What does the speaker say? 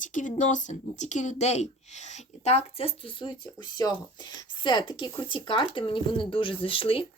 Тільки відносин, не тільки людей. І так, це стосується усього. Все, такі круті карти, мені вони дуже зайшли.